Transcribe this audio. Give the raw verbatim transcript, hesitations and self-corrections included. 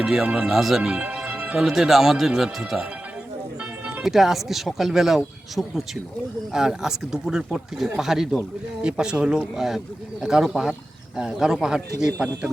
যদি আমরা না জানি, তাহলে তো এটা আমাদের ব্যর্থতা। এটা আজকে সকালবেলাও শুকনো ছিল, আর আজকে দুপুরের পর থেকে পাহাড়ি দল, এই পাশে হলো গারো পাহাড়, গারো পাহাড় থেকে এই পানিটা।